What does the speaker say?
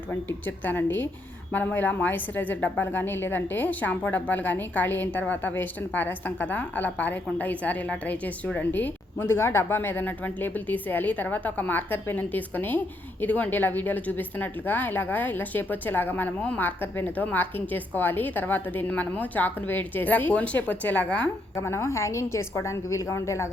Tip చెప్తానండి. మనము ఇలా మాయిశ్చరైజర్ డబ్బాలు కానీ లేదంటే షాంపూ డబ్బాలు కానీ ఖాళీ అయిన తర్వాత వేస్ట్ అని పారేస్తాం కదా, అలా పారేయకుండా ఈసారి ఇలా ట్రై చేసి చూడండి. ముందుగా డబ్బా మీద ఉన్నటువంటి లేబుల్ తీసేయాలి. తర్వాత ఒక మార్కర్ పెన్ను తీసుకుని ఇదిగోండి ఇలా వీడియోలో చూపిస్తున్నట్లుగా ఇలా షేప్ వచ్చేలాగా మనము మార్కర్ పెన్నుతో మార్కింగ్ చేసుకోవాలి. తర్వాత దీన్ని మనము చాకును వేడి చేసి కోన్ షేప్ వచ్చేలాగా మనం హ్యాంగింగ్ చేసుకోవడానికి వీలుగా ఉండేలాగా.